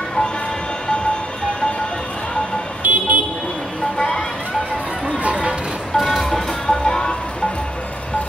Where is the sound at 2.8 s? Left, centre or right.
Right.